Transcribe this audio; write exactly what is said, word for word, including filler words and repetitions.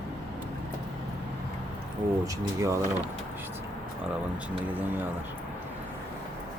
Oo, içindeki yağlara bak. İşte arabanın içinde gezen yağlar.